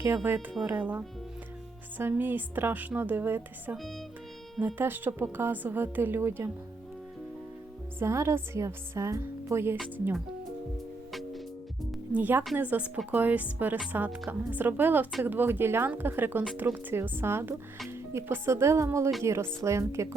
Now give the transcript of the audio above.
Витворила. Самій страшно дивитися, не те, що показувати людям. Зараз я все поясню. Ніяк не заспокоюсь з пересадками. Зробила в цих двох ділянках реконструкцію саду і посадила молоді рослинки.